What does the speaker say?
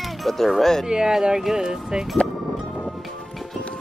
But they're red. Yeah, they're good. See?